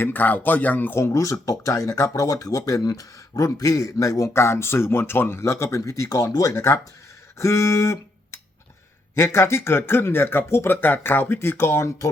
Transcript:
ห็นข่าวก็ยังคงรู้สึกตกใจนะครับ เพราะว่าถือว่าเป็นรุ่นพี่ในวงการสื่อมวลชน แล้วก็เป็นพิธีกรด้วยนะครับ คือ เหตุการณ์ที่เกิดขึ้นเนี่ยกับผู้ประกาศข่าวพิธีกรโท